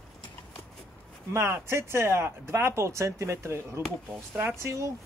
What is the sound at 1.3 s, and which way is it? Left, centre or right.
Speech, right.